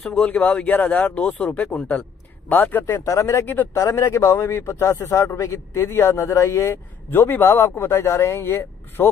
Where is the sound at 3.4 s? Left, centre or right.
Left.